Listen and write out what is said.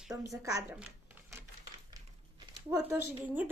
Потом за кадром. Вот тоже я не